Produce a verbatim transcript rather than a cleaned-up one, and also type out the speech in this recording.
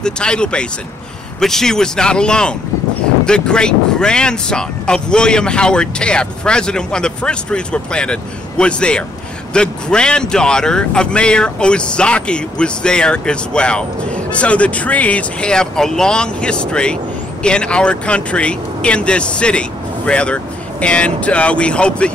The tidal basin. But she was not alone. The great-grandson of William Howard Taft, president when the first trees were planted, was there. The granddaughter of Mayor Ozaki was there as well. So the trees have a long history in our country, in this city, rather, and uh, we hope that